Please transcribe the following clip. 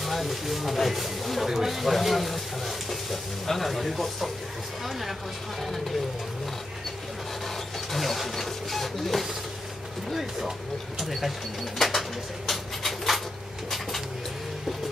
買うなら買うし買わないなら出る。何が欲しいの？後で返してくるね。今。